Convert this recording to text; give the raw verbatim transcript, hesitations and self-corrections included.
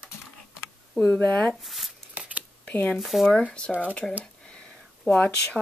Woobat, Panpour. Sorry, I'll try to watch.